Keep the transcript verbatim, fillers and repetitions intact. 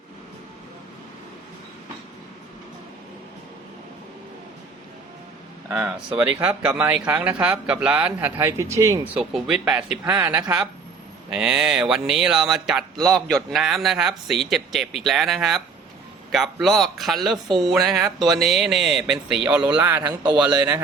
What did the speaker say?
อ่าสวัสดีครับกลับมาอีกครั้งนะครับ กับร้านหทัยฟิชชิ่งสุขุมวิท แปดสิบห้า นะครับ นี่วันนี้เรามาจัดรอกหยดน้ำนะครับ สีเจ็บๆอีกแล้วนะครับ กับรอก Colorful นะครับ ตัวนี้นี่เป็นสีออโรราทั้งตัวเลยนะ